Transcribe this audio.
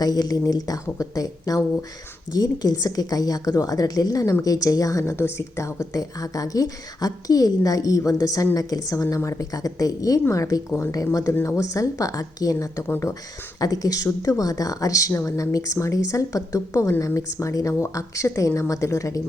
ಕೈಯಲ್ಲಿ ನಿಲ್ತಾ ಹೋಗುತ್ತೆ. ನಾವು ಏನು ಕೆಲಸಕ್ಕೆ ಕೈ ಹಾಕಿದ್ರು ಅದರಲ್ಲೆಲ್ಲ ನಮಗೆ ಜಯ ಅನ್ನೋದು ಸಿಗ್ತಾ ಹೋಗುತ್ತೆ. ಹಾಗಾಗಿ ಅಕ್ಕಿಯಿಂದ ಈ ಒಂದು ಸಣ್ಣ ಕೆಲಸವನ್ನು ಮಾಡಬೇಕಾಗತ್ತೆ. ಏನು ಮಾಡಬೇಕು ಅಂದರೆ, ಮೊದಲು ನಾವು ಸ್ವಲ್ಪ ಅಕ್ಕಿಯನ್ನು ತಗೊಂಡು ಅದಕ್ಕೆ ಶುದ್ಧವಾದ ಅರಿಶಿನವನ್ನು ಮಿಕ್ಸ್ ಮಾಡಿ, ಸ್ವಲ್ಪ ತುಪ್ಪವನ್ನು ಮಿಕ್ಸ್ ಮಾಡಿ ನಾವು ಅಕ್ಷತೆಯನ್ನು ಮೊದಲು ರೆಡಿ.